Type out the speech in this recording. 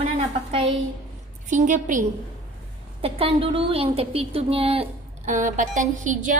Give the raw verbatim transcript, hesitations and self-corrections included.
Mona nak pakai fingerprint. Tekan dulu yang tepi tu punya uh, button hijau.